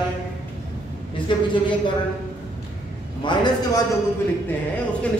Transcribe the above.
इसके पीछे भी एक कारण है। माइनस के बाद जो कुछ भी लिखते हैं उसके।